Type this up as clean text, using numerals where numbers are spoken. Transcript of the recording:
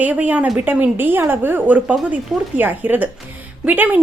தேவையான vitamin D அளவு ஒரு பகுதி பூர்த்தியாகிறது. விட்டமின்